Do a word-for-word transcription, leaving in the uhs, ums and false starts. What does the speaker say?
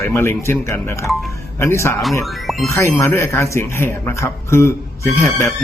ยมะเร็งเช่นกันนะครับ อันที่สามเนี่ยคนไข้มาด้วยอาการเสียงแหบนะครับ คือเสียงแหบแบบ